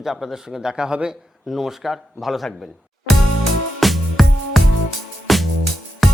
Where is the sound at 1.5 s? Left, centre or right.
Centre.